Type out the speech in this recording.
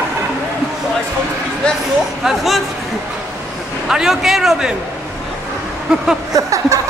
Oh, hij schoot de fiets weg, joh. Gaat goed? Are you okay, Robin?